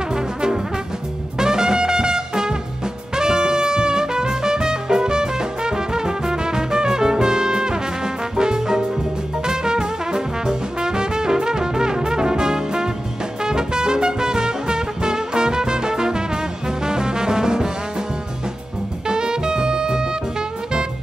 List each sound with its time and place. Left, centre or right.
0.1 s brass instrument: right
1.4 s music: right
9.4 s brass instrument: right
13.4 s music: right
19.0 s music: right